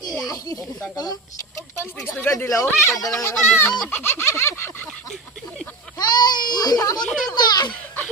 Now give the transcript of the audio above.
Speaks to God, dilaw. Padala. Hey!